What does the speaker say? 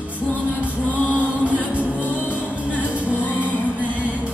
Płonę, płonę, płonę, płonę.